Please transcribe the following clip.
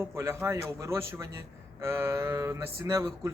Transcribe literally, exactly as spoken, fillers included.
Полягає у вирощуванні е, насінневих культур.